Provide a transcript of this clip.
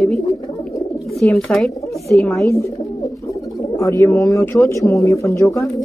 भी same side same eyes. और ये मोमियो चोच, मोमियो पंजों का।